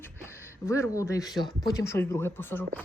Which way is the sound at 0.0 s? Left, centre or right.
Centre.